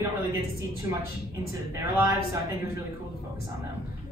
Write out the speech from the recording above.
We don't really get to see too much into their lives, so I think it was really cool to focus on them.